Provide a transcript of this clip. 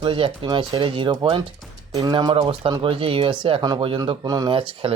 খেলেছে, একটি ম্যাচ হেরে 0 পয়েন্ট। 3 নম্বর অবস্থান করেছে ইউএসএ, এখনও পর্যন্ত কোনো ম্যাচ খেলে।